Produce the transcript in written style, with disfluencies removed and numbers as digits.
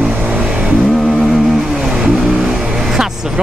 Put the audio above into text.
Nossa, ficou